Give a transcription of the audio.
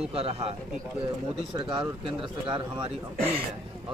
का रहा कि मोदी सरकार और केंद्र सरकार हमारी अपनी है।